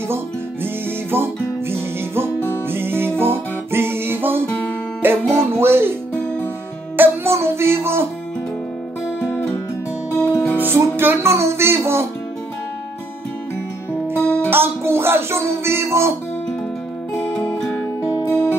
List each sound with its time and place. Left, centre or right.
1.1 s music: right
7.0 s music: right
10.1 s music: centre
10.6 s music: right
14.1 s music: centre
14.5 s music: right
17.5 s music: centre
18.3 s music: left